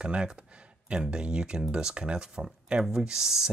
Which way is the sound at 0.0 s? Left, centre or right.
Centre.